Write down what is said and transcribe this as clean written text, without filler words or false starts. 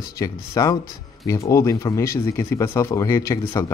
Let's check this out. We have all the information, as you can see by yourself over here. Check this out, guys.